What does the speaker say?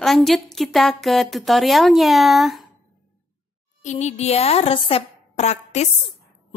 Lanjut kita ke tutorialnya. Ini dia resep praktis.